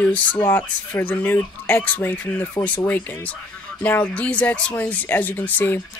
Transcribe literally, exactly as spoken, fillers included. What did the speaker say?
Slots for the new X-Wing from The Force Awakens. Now, these X-Wings, as you can see,